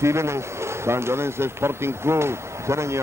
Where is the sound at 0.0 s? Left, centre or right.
Right.